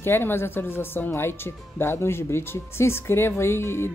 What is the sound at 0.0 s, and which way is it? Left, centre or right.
A woman's voice, left.